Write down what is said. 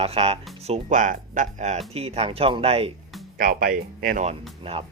ราคาสูงกว่า ที่ทางช่องได้กล่าวไปแน่นอนนะครับ